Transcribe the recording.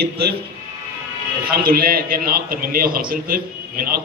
طفل. الحمد لله جالنا أكتر من 150 طفل من أكتر.